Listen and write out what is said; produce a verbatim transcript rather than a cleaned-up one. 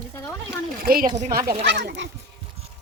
এই দেখো, তুই মার।